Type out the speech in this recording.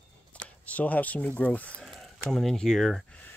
Still have some new growth coming in here.